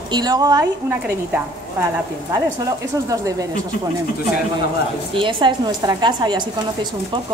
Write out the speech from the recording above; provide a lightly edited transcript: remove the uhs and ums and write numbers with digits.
Y luego hay una cremita para la piel, ¿vale? Solo esos dos deberes os ponemos. Y esa es nuestra casa y así conocéis un poco.